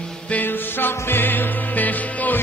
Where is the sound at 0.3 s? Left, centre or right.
Left.